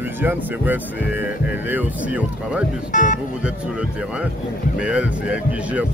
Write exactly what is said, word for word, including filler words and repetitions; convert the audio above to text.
Louisiane, c'est vrai, c'est, elle est aussi au travail puisque vous, vous êtes sur le terrain, mais elle, c'est elle qui gère.